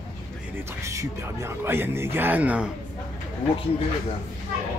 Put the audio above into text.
Il y a des trucs super bien, quoi. Ah, il y a Negan, Walking Dead.